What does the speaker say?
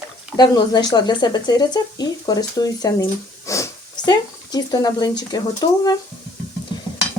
Давно знайшла для себе цей рецепт і користуюся ним. Все, тісто на блинчики готове.